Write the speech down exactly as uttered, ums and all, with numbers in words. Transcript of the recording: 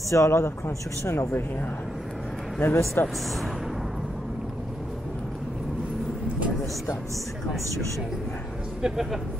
See a lot of construction over here. Never stops. Never stops construction.